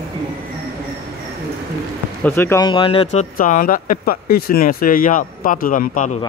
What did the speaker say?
我是刚刚列车长的110年4月1号，8度站8度站。